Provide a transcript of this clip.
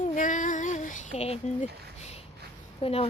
Na. And ito na.